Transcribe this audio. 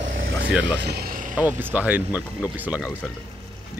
rasieren lassen. Aber bis dahin mal gucken, ob ich so lange aushalte.